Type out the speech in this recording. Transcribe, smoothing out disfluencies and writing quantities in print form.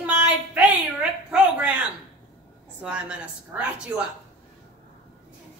My favorite program. So I'm gonna scratch you up.